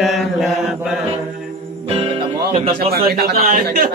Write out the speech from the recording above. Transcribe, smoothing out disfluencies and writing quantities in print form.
Laban. Kita mo, Katapusan na tayo.